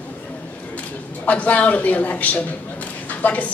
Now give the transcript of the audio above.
I growled at the election, like a